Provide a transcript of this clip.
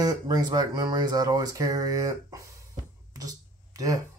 It brings back memories. I'd always carry it. Just, yeah.